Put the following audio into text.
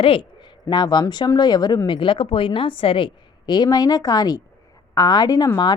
నా వంశంలో ఎవరూ మిగలకపోయినా సరే, ఏమైనా కాని, ఆడిన.